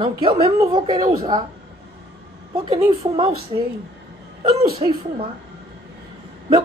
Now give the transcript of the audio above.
Não, que eu mesmo não vou querer usar. Porque nem fumar eu sei. Eu não sei fumar. Meu